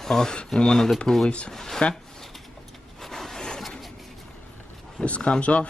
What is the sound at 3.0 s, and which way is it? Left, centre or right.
Vehicle, centre.